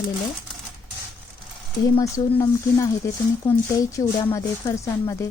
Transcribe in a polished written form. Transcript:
झालेलं आहे. हे मसूर नमकीन आहे, ते तुम्ही कोणत्याही चिवड्यामध्ये, फरसाणमध्ये.